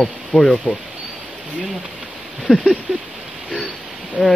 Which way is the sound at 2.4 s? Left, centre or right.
Centre.